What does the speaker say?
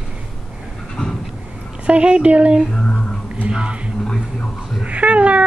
Say hey, Dylan. Hello.